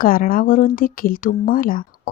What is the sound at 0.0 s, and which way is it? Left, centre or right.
Speech, left.